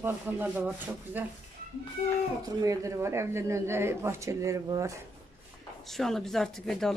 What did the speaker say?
Balkonlar da var, çok güzel. Oturma yerleri var. Evlerin önünde bahçeleri var. Şu anda biz artık.